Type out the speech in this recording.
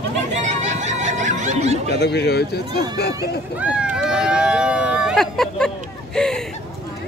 გადაგვიღებე ჩემს.